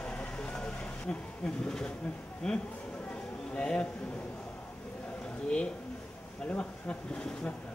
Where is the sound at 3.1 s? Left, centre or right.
Left.